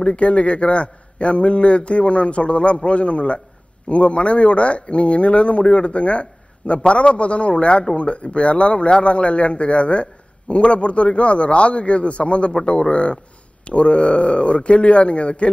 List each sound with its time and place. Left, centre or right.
0.0 s a man's voice: left